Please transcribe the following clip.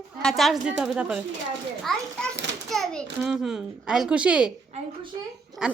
হ্যাঁ, চার্জ দিতে হবে তারপরে। হুম হুম আহিল খুশি? খুশি।